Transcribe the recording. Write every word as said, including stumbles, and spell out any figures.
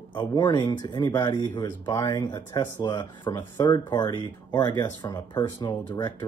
A warning to anybody who is buying a Tesla from a third party, or I guess from a personal direct